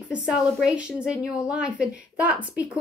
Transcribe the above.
For celebrations in your life, and that's